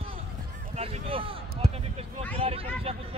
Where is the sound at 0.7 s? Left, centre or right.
Right.